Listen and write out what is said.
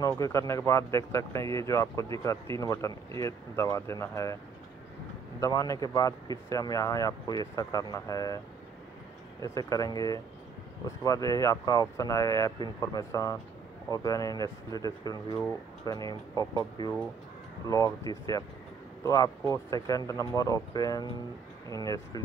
Okay करने के बाद देख सकते हैं ये जो आपको दिख रहा है तीन बटन, ये दबा देना है। दबाने के बाद फिर से हम यहाँ आपको ऐसा करना है, ऐसे करेंगे। उसके बाद यही आपका ऑप्शन आएगा app information, open in split screen view, open in popup view, lock this app. तो आपको second number open in split।